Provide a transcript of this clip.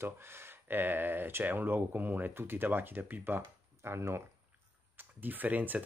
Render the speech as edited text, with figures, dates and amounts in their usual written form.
Cioè è un luogo comune, tutti i tabacchi da pipa hanno differenze.